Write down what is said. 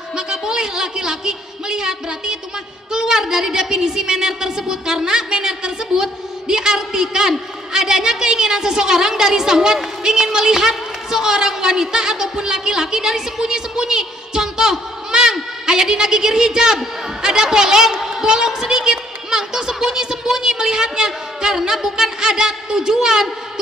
Maka boleh laki-laki melihat, berarti itu mah keluar dari definisi mener tersebut, karena mener tersebut diartikan adanya keinginan seseorang dari syahwat ingin melihat seorang wanita ataupun laki-laki dari sembunyi-sembunyi. Contoh, mang aya dina gigir hijab, ada bolong, bolong sedikit, mang tuh sembunyi-sembunyi melihatnya karena bukan ada tujuan.